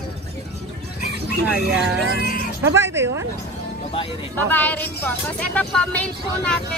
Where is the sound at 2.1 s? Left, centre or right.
Left.